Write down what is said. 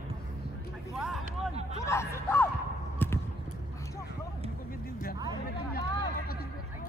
Hay quá.